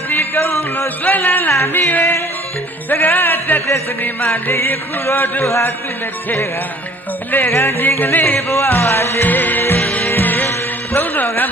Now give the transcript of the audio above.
ဒီကုန်းလို့ဆွဲလန်းလာမိပဲစကားတက်တဲ့စနေမှလေခုတော့တို့ဟာသူ့လက်ထဲကအလေခံခြင်းကလေးဘဝပါလေအသုံးတော်က။